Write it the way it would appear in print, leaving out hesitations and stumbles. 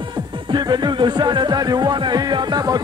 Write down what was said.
Giving you the sound that you wanna hear. Remember.